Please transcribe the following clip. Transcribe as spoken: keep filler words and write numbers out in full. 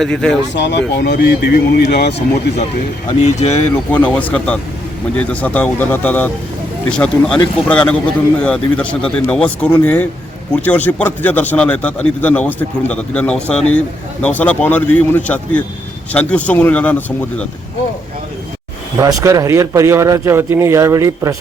तिथे नवसाला पावणारी देवी म्हणून हिला संबोधली जाते आणि जे लोक नवस करतात, म्हणजे जसं आता उदाहरणार्थ आता देशातून अनेक कोपरा कानाकोपऱ्यातून अ, देवी दर्शन जाते, नवस करून हे पुढच्या वर्षी परत तिच्या दर्शनाला येतात आणि तिचा नवस ते फिरून जातात. तिला नवसाने नवसाला पावणारी देवी म्हणून शांती शांती उत्सव म्हणून याला संबोधले जाते. भास्कर हरिहर परिवाराच्या वतीने यावेळी प्रसाद.